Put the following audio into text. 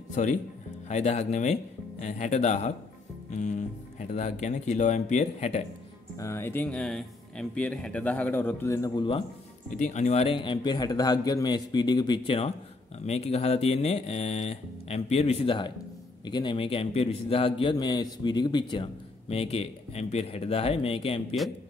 Sorry, 6000ක් නෙමෙයි, 60,000ක්. 60,000ක් කියන්නේ kilo ampere 60යි. ඉතින් ඇම්පියර් 60,000කට ඔරොත්තු දෙන්න පුළුවන්. ඉතින් අනිවාර්යෙන් ඇම්පියර් 60,000ක් ගියොත් මේ SPD එක පිච්චෙනවා. මේකේ ගහලා තියෙන්නේ ඇම්පියර් 20000යි. ඒ කියන්නේ මේකේ ඇම්පියර් 20000ක් ගියොත් මේ SPD එක පිච්චෙනවා. මේකේ ඇම්පියර් 60,000යි, මේකේ ඇම්පියර්.